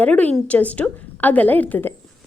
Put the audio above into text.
2 ಇಂಚಷ್ಟು ಅಗಲ ಇರ್ತದೆ.